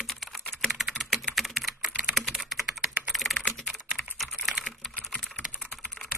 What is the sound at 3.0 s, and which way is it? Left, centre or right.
Computer keyboard, centre.